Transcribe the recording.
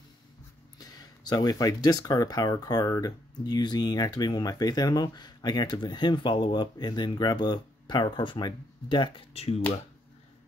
So that way if I discard a power card using activating one of my Faith Animo, I can activate him follow up and then grab a power card from my deck to